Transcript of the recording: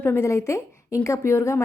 ప్రమిదలు అయితే ఇంకా ప్యూర్గా.